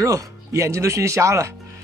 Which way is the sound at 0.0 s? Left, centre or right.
Right.